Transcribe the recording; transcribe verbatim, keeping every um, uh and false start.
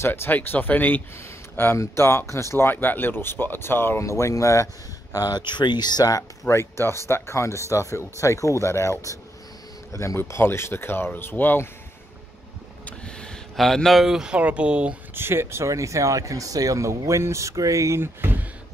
So it takes off any um, darkness, like that little spot of tar on the wing there, uh, tree sap, brake dust, that kind of stuff. It will take all that out, and then we'll polish the car as well. Uh, no horrible chips or anything I can see on the windscreen.